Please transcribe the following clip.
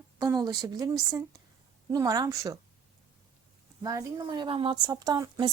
Bana ulaşabilir misin? Numaram şu. Verdiğin numaraya ben WhatsApp'tan